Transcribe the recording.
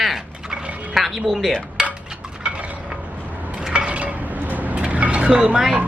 ถามอีบูมเดี๋ยว คือไม่